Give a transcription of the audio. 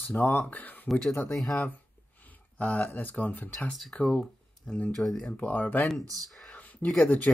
Snark widget that they have. Let's go on Fantastical and enjoy the import our events. You get the gist.